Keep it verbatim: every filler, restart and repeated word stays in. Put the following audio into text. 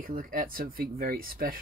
Take a look at something very special.